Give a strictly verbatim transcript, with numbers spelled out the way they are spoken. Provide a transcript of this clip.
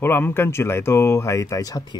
好啦，咁跟住嚟到係第七條。